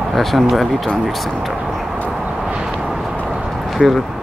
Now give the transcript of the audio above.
Fashion Valley transit centre. फिर।